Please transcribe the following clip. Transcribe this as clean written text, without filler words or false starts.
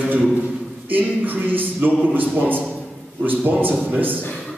To increase local responsiveness.